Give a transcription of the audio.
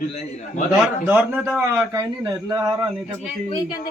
દર ને તો કઈ નહીં ને એટલે હારા, નહીં તો પછી.